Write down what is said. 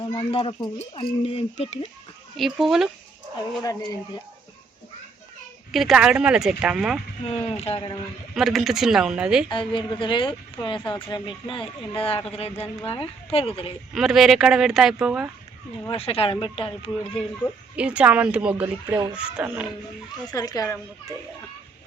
మందార పువ్వులు అన్నీ తెంపి పెట్టిన. ఈ పువ్వులు? అవి కూడా అన్నీ తెంపిన. ఇది కాగడమల్ల చెట్టు అమ్మ? కాగడం అంటే. మరి గింత చిన్నగా ఉన్నది. అది పెరుగుతలేదు. పోయిన సంవత్సరం పెట్టిన, ఎండ తాకుతలేదు, దానికి బాగా పెరుగుతలేదు. మరి వేరే కాడ పెడితే అయిపోవా? వర్షాకాలం పెట్టాలి, ఇప్పుడు పెడితే ఇంకో. ఇది చామంతి మొగ్గలు ఇప్పుడే వస్తాను. చలికాలం వస్తాయి కదా.